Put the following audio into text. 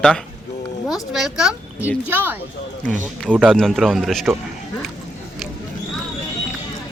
Most welcome, enjoy. ಊಟ ಆದ ನಂತರ ಒಂದು ರೆಸ್ಟು.